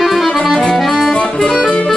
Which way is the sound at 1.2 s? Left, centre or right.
Left.